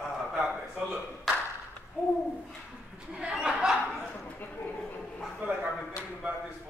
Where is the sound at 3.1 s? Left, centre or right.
Centre.